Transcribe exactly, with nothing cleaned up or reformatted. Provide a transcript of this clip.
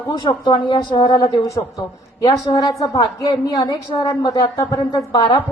जगू शकतो आणि या शहराला देऊ शकतो. या शहराचं भाग्य आहे. मी अनेक शहरांमध्ये आतापर्यंत बारा.